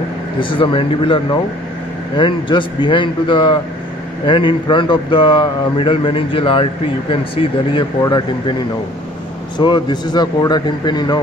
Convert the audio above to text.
This is the mandibular nerve, and just behind to the and in front of the middle meningeal artery, you can see there is a chorda tympani nerve. So this is a chorda tympani nerve.